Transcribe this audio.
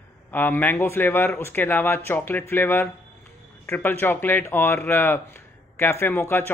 Mango flavour, उसके अलावा chocolate flavour, triple chocolate और कैफ़े मोका।